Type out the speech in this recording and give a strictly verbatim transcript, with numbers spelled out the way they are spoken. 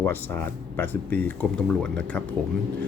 วัติศาสตร์ แปดสิบ ปีกรมตำรวจนะครับผม